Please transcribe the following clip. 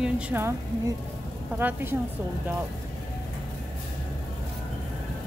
Yun siya. Parati siyang sold out.